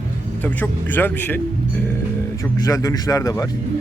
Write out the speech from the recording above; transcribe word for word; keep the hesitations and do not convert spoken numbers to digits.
Tabii çok güzel bir şey. Ee, çok güzel dönüşler de var.